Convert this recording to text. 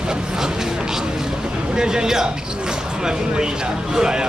我先想一下，出来中国一下，过来呀。